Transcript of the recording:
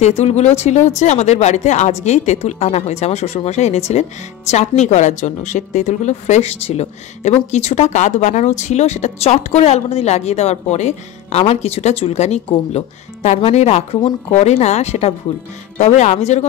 তেঁতুলগুলো ছিল হচ্ছে আমাদের বাড়িতে আজকেই তেঁতুল আনা হয়েছে, আমার শ্বশুরমশাই এনেছিলেন চাটনি করার জন্য। সে তেঁতুলগুলো ফ্রেশ ছিল এবং কিছুটা কাদ বানানো ছিল, সেটা চট করে আলপনাদি লাগিয়ে দেওয়ার পরে আমার কিছুটা চুলকানি কমলো। তার মানে এর আক্রমণ করে না সেটা ভুল। তবে আমি যেরকম